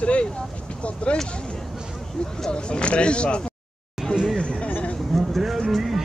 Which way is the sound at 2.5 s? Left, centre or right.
Left.